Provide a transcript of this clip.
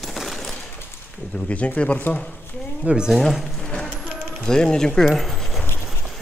I drugie, dziękuję bardzo. Do widzenia. Wzajemnie dziękuję.